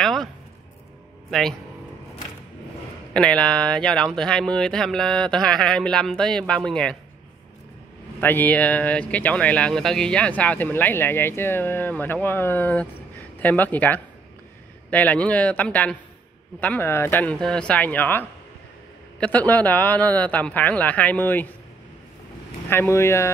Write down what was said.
Áo á. Đây, cái này là dao động từ 20 tới 25, từ 25 tới 30 ngàn. Tại vì cái chỗ này là người ta ghi giá làm sao thì mình lấy lại vậy chứ mình không có thêm bớt gì cả. Đây là những tấm tranh, tấm tranh size nhỏ, kích thước nó đó, nó tầm khoảng là 20.